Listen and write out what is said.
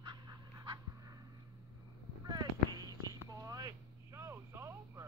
Rest easy, boy. Show's over.